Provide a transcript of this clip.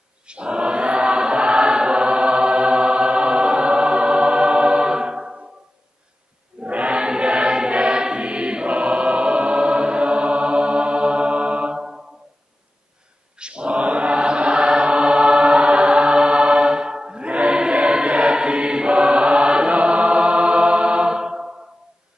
S